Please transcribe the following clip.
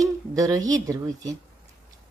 Дорогі друзі!